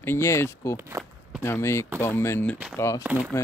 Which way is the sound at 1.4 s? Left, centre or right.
Centre.